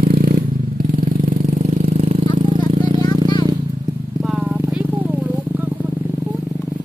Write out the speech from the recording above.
Aku nggak kelihatan. Bapak, iko lokka ko mati ko.